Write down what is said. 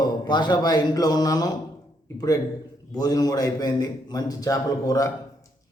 పాషాబాయ్ ఇంట్లో ఉన్నాను. ఇప్పుడే భోజనం కూడా అయిపోయింది. మంచి చేపల కూర.